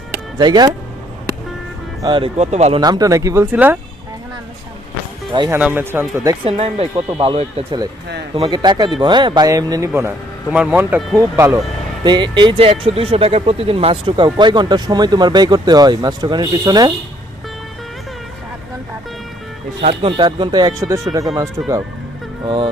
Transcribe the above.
জায়গা? আরে কত ভালো, নামটা নাকি বলছিলা? রাইহান আহমেদ শান্ত। দেখছেন নাইম ভাই কত ভালো একটা ছেলে। তোমাকে টাকা দিব, হ্যাঁ ভাই, এমনি নিব না। তোমার মনটা খুব ভালো। তো এই যে 100-200 টাকা প্রতিদিন মাছ টোকাও, কয় ঘন্টা সময় তোমার ব্যয় করতে হয় মাছ টোকানোর পিছনে? 7 ঘন্টা 8 ঘন্টা। এই 7 ঘন্টা 8 ঘন্টা 100-150 টাকা মাছ টোকাও। ও।